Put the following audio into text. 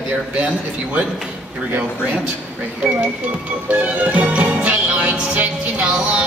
There, Ben, if you would. Here we go, Grant, right here. The Lord said, you know.